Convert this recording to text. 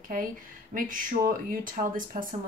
Okay, make sure you tell this person